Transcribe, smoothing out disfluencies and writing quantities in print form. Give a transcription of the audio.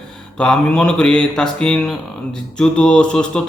তো আমি মনে করি তাসকিন যত সুস্থ।